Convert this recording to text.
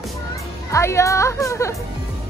Ayah.